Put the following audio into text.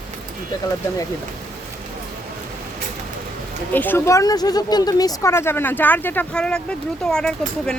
দুইটা কালার দাম একই দাম। এই সুবর্ণ সুযোগ কিন্তু মিস করা যাবে না। যার যেটা ভালো লাগবে দ্রুত অর্ডার করতে হবে।